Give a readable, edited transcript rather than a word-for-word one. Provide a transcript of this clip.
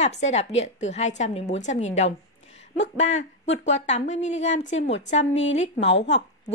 Xe đạp điện từ 200 đến 400 nghìn đồng. Mức 3, vượt quá 80 mg trên 100 ml máu hoặc.